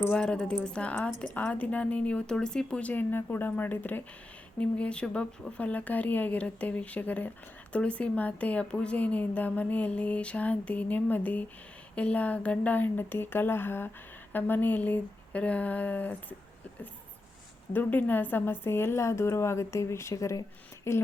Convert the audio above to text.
ಗುರುವಾರದ ದಿವಸ ಆ ದಿನವೇ ನೀವು ತುಳಸಿ ಪೂಜೆಯನ್ನು ಕೂಡ ಮಾಡಿದರೆ ನಿಮಗೆ ಶುಭ ಫಲಕಾರಿಯಾಗಿರುತ್ತೆ ವೀಕ್ಷಕರೇ. ತುಳಸಿ ಮಾತೆಯ ಪೂಜೆಯಿಂದ ಮನೆಯಲ್ಲಿ ಶಾಂತಿ, ನೆಮ್ಮದಿ, ಎಲ್ಲ ಗಂಡ ಹೆಂಡತಿ ಕಲಹ, ಮನೆಯಲ್ಲಿ ದುಡ್ಡಿನ ಸಮಸ್ಯೆ ಎಲ್ಲ ದೂರವಾಗುತ್ತೆ ವೀಕ್ಷಕರೇ. ಇಲ್ಲಿ.